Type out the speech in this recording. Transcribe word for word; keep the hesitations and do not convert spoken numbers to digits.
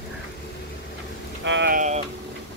Um,